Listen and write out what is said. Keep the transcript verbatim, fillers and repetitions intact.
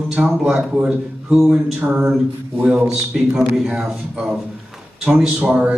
Tom Blackwood, who in turn will speak on behalf of Tony Suarez.